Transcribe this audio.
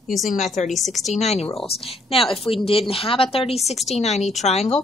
using my 30, 60, 90 rules. Now, if we didn't have a 30, 60, 90 triangle,